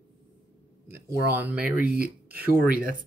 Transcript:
We're on Marie Curie. That's